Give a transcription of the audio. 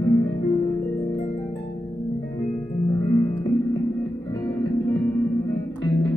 (no speech)